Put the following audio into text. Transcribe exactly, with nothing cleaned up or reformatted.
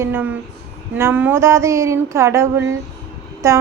என்னும் நம் மூதாதையரின் கடவுள்.